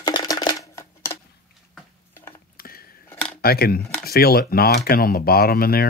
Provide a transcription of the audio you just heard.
I can feel it knocking on the bottom in there.